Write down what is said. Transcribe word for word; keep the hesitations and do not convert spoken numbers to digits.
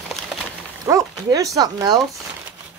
Oh, here's something else.